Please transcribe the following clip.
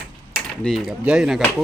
นี่กับใหญ่นะครับผม